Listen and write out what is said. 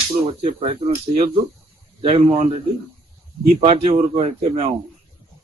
ఇప్పుడు వచ్చే ప్రయత్నం చేయొద్దు జగన్మోహన్ రెడ్డి. ఈ పార్టీ వరకు అయితే మేము.